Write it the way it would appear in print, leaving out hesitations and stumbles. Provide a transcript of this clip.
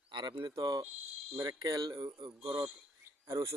আর আপনি তো miracle growth আর ওষুধ।